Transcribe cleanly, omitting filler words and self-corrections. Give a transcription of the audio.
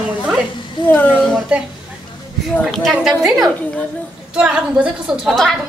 मरते। टाङ टाङ छैन। तोरा हातमा बजै खसल छ। तोरा।